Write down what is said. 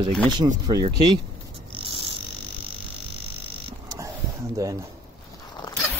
Ignition for your key, and then.